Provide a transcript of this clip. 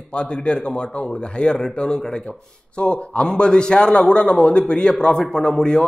பார்த்துக்கிட்டே இருக்க மாட்டோம், உங்களுக்கு ஹையர் ரிட்டர்னும் கிடைக்கும். ஸோ 50 ஷேரில் கூட நம்ம வந்து பெரிய ப்ராஃபிட் பண்ண முடியும்.